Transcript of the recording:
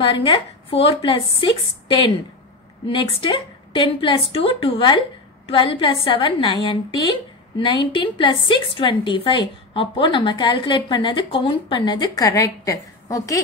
பாருங்க, 4 plus 6 10. Next 10 plus 2 12, 12 plus 7 19, 19 plus 6 25. அப்போ நம்ம கால்குலேட் பண்ணது, கவுண்ட் பண்ணது கரெக்ட். ஓகே.